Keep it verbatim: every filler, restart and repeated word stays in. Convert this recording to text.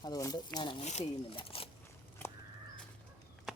അതുകൊണ്ട് ഞാനങ്ങനെ ചെയ്യുന്നില്ല.